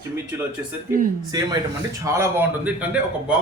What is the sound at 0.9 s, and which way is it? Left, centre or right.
Speech, centre.